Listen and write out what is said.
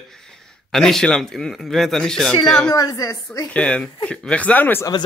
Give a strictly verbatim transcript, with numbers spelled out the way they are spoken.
אני שילמתי, באמת אני שילמתי. שילמנו על זה עשרים. כן, והחזרנו, אבל זה.